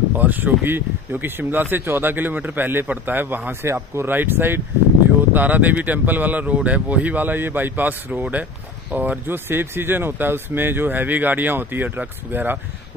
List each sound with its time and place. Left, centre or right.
0.1 s speech: right